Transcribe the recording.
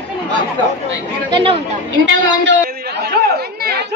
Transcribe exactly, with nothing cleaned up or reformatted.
ఇంతకు ముందు.